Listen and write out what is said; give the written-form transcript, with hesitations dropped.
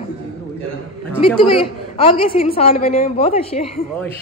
मित्तू भैया, आप कैसे इंसान बने हुए हैं? बहुत अच्छे।